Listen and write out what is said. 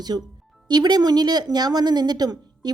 ഇവിടെ മുന്നിൽ ഞാൻ വന്ന് നിന്നിട്ടും.